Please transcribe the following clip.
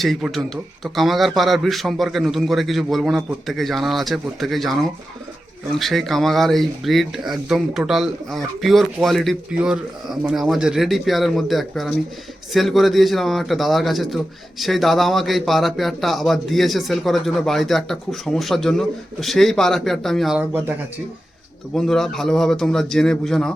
এই পর্যন্ত। তো কামাগার পাড়ার ব্রিড সম্পর্কে নতুন করে কিছু বলবো না, প্রত্যেকেই জানার আছে, প্রত্যেকেই জানো। এবং সেই কামাগার এই ব্রিড একদম total pure quality, pure, মানে আমার যে রেডি পেয়ারের মধ্যে এক পেয়ার আমি সেল করে দিয়েছিলাম আমার একটা দাদার কাছে। তো সেই দাদা আমাকে এই পায়রা পেয়ারটা আবার দিয়েছে সেল করার জন্য, বাড়িতে একটা খুব সমস্যার জন্য। তো সেই পায়রা পেয়ারটা আমি আর একবার দেখাচ্ছি। তো বন্ধুরা, ভালোভাবে তোমরা জেনে বুঝে নাও।